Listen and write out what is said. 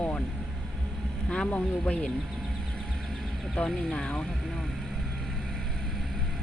อน หาหม่องอยู่บ่เห็น แต่ตอนนี้หนาวค่ะพี่น้อง